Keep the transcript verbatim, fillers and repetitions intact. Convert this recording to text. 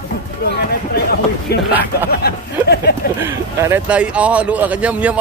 ថ្ងៃនេះត្រីអស់វាជាង ថ្ងៃនេះត្រីអស់លក់ខ្ញុំញឹម។